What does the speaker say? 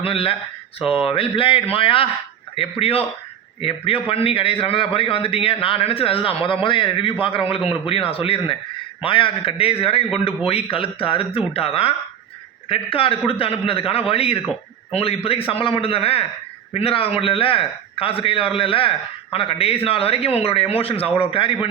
இல்லை. So well plate மாயா, எப்படியோ எப்படியோ பண்ணி கடைசி ரன்னர் வரைக்கும் வந்துட்டீங்க. நான் நினச்சது அதுதான். மொத மொதல் என் ரிவ்யூ பார்க்குறவங்களுக்கு உங்களுக்கு புரியும். நான் சொல்லியிருந்தேன், மாயாவுக்கு கடைசி வரைக்கும் கொண்டு போய் கழுத்தை அறுத்து விட்டாதான் ரெட் கார்டு கொடுத்து அனுப்புனதுக்கான வழி இருக்கும். உங்களுக்கு இப்போதைக்கு சம்பளம் மட்டும்தானே, வின்னர் ஆக முடியல, காசு கையில் வரல. ஆனால் கடைசி நாள் வரைக்கும் உங்களோட எமோஷன்ஸ் அவ்வளோ கேரி பண்ணி.